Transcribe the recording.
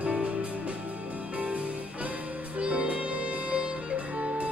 (no speech)